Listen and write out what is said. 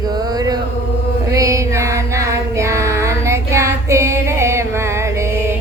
ગુરુ વિનાના જ્ઞાન ક્યાંથી રે મળે?